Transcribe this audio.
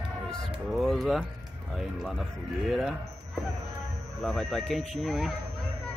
Minha esposa tá indo lá na fogueira. Lá vai estar quentinho, hein?